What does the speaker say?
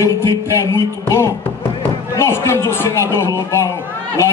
Um tripé muito bom. Nós temos o senador Lobão lá.